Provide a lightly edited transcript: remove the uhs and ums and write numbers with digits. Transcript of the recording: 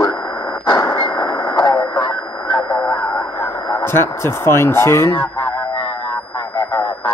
Tap to fine tune.